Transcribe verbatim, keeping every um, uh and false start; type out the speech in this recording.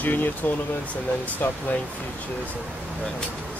Junior tournaments and then start playing futures. And Right.